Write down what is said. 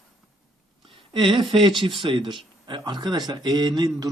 E, F çift sayıdır. Arkadaşlar E'nin